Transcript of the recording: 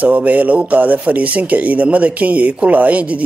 Sababa ee lagu qaada fadhiisinka ciidamada Kenya ay ku lahaayeen.